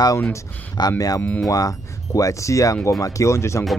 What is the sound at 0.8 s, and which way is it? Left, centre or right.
Speech, left.